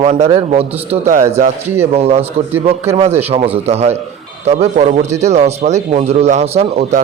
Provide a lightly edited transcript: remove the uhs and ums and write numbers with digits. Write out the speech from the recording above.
কমান্ডারের মধ্যস্থতায় যাত্রী এবং লঞ্চ কর্তৃপক্ষের মাঝে সমঝোতা হয়। তবে পরবর্তীতে লঞ্চ মালিক মঞ্জুরুল আহসান ও তার